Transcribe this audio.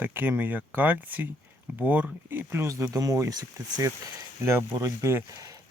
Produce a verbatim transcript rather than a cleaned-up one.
Такими як кальцій, бор і плюс додамо інсектицид для боротьби.